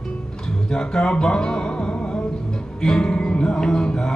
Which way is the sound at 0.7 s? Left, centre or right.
Left.